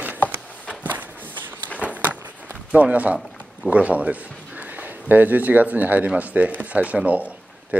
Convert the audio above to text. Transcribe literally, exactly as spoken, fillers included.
どうも皆さんご苦労様です。えー、じゅういちがつに入りまして最初の定